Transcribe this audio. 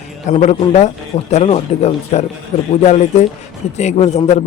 కనబడకుండా ఒక తెరను అడ్డుగా ఉంచుతారు. ఇక్కడ పూజారులు అయితే ప్రత్యేకమైన సందర్భం.